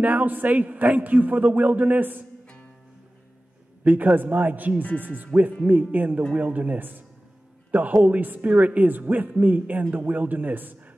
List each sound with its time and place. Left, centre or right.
0.0 s a man's voice: right
3.8 s a man's voice: right